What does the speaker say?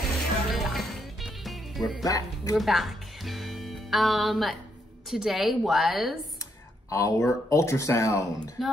We're back. We're back. Today was our ultrasound.